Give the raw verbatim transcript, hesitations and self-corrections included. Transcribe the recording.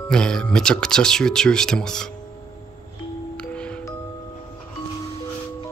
ねえ、めちゃくちゃ集中してます。